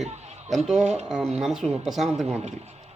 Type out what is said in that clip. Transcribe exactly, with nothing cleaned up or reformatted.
ఎంతో మనసు ప్రశాంతంగా ఉంటుంది.